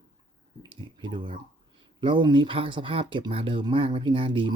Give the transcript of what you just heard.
นี่พี่ดูครับ แล้วองค์นี้พระสภาพเก็บมาเดิมมากนะพี่นะดี